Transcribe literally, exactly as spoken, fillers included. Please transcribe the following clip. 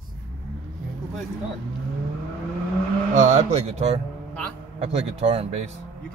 Who plays guitar? Uh, I play guitar. Huh? I play guitar and bass.